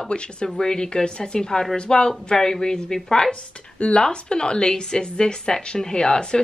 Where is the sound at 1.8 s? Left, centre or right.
Left.